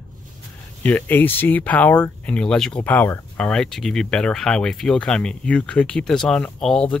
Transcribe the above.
Your AC power and your electrical power, all right, to give you better highway fuel economy. You could keep this on all the